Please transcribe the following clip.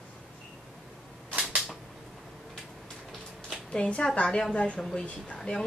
等一下打亮再全部一起打亮。